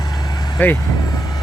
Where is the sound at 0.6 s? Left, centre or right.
Left.